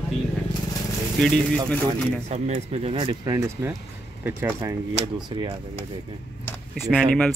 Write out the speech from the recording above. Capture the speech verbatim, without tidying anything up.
तीन है। सीडीज भी इसमें दो तीन है। सब में इसमें जो है ना डिफरेंट इसमें पिक्चर्स आएंगी। ये दूसरी आ गई है, देखें। इसमें एनिमल्स।